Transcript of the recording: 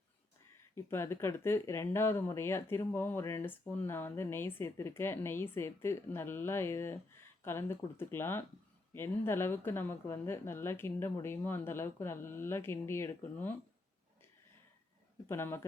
இப்போ அதுக்கடுத்து ரெண்டாவது முறையாக திரும்பவும் ஒரு 2 ஸ்பூன் நான் வந்து நெய் சேர்த்துருக்கேன். நெய் சேர்த்து நல்லா கலந்து கொடுத்துக்கலாம். எந்த அளவுக்கு நமக்கு வந்து நல்லா கிண்ட முடியுமோ அந்த அளவுக்கு நல்லா கிண்டி எடுக்கணும். இப்போ நமக்கு